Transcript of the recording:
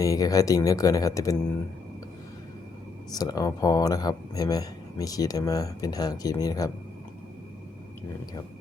นี่คล้ายๆติ่งเนื้อเกินนะครับ แต่เป็น สระอพอนะครับเห็นไหมมีขีดออกมาเป็นหางขีดแบบนี้นะครับ นี่ครับ